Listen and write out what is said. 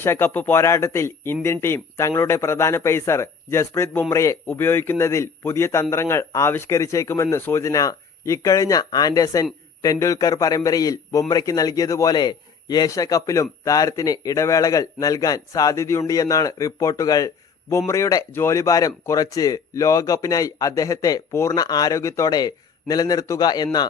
Asia cup പോരാട്ടത്തിൽ Indian team തങ്ങളുടെ പ്രധാന പേസർ ജസ്പ്രീത് ബുംറയെ ഉപയോഗിക്കുന്നതിൽ പുതിയ തന്ത്രങ്ങൾ ആവിഷ്കരിച്ചേക്കുമെന്ന് സൂചന. ഇക്കഴിഞ്ഞ ആൻഡേഴ്സൺ ടെണ്ടുൽക്കർ പരമ്പരയിൽ ബുംറയ്ക്ക് നൽകിയതുപോലെ ഏഷ്യ കപ്പിലും താരത്തിന് ഇടവേളകൾ നൽകാൻ സാധ്യതയുണ്ട് എന്നാണ് റിപ്പോർട്ടുകൾ. ബുംറയുടെ ജോലിഭാരം കുറച്ച് ലോകകപ്പിനായി അദ്ദേഹത്തെ പൂർണ്ണ ആരോഗ്യത്തോടെ നിലനിർത്തുക എന്ന